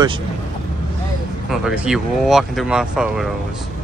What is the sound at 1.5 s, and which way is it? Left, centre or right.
Speech, centre.